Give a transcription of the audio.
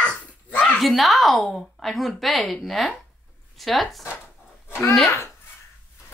Genau. Ein Hund bellt, ne? Schatz? Du, ne?